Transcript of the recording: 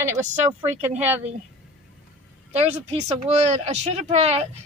And it was so freaking heavy. There's a piece of wood. I should have brought.